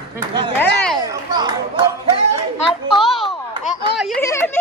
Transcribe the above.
Yes. At all. At all. You hear me?